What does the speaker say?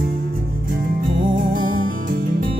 Kung